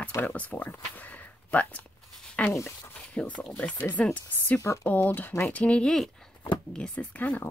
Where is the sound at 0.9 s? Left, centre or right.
Left.